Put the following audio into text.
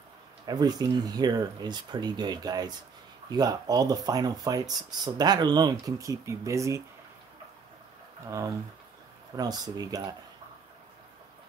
Everything here is pretty good, guys. You got all the final fights, so that alone can keep you busy. What else do we got?